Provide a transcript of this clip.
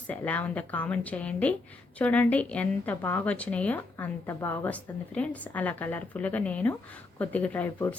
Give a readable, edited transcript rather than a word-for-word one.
ఎలా ఉందో కామెంట్ చేయండి. చూడండి ఎంత బాగా వచ్చినాయో అంత బాగా వస్తుంది ఫ్రెండ్స్. అలా కలర్ఫుల్గా నేను కొద్దిగా డ్రై ఫ్రూట్స్.